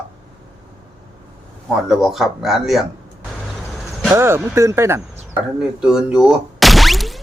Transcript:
ฮอดแล้วบ่ครับงานเลี้ยง เออ มึงตื่นไปนั่น ทันได้ตื่นอยู่